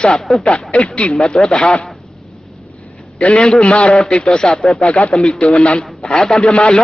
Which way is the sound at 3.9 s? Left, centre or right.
Left.